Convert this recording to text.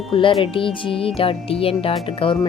உள்ளார dge.tn.government.